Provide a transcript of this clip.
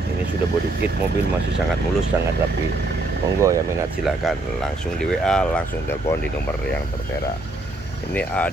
Ini sudah body kit, mobil masih sangat mulus, sangat rapi. Monggo yang minat silahkan langsung di WA, langsung telepon di nomor yang tertera. Ini.